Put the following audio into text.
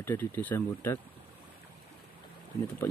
Ada di Desa Bodak. Ini tempatnya.